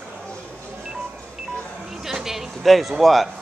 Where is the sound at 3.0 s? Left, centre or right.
Centre.